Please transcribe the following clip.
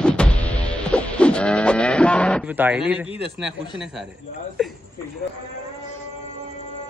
बता ही नहीं। की दसना, खुश ने सारे।